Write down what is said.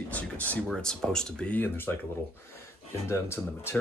So you can see where it's supposed to be, and there's like a little indent in the material.